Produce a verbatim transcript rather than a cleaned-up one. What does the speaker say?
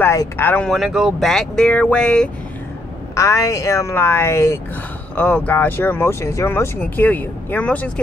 Like, I don't wanna go back their way. I am like, oh gosh, your emotions, your emotions can kill you. Your emotions can